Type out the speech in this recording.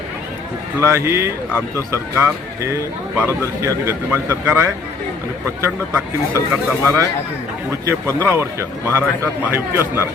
कुठलाही आमचं सरकार हे पारदर्शी आणि गतिमान सरकार आहे आणि प्रचंड ताकदीने सरकार चालणार आहे. पुढचे 15 वर्ष महाराष्ट्रात महायुती असणार आहे.